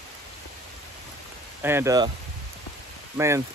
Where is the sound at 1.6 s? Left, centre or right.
Centre.